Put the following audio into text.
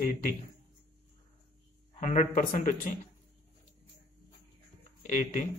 80, 100% వచ్చి 80.